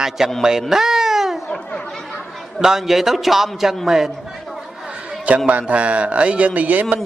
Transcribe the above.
ចឹងមែនណា ដល់និយាយទៅចំចឹងមែន។ ចឹងបានថាអីយើងនិយាយមិន។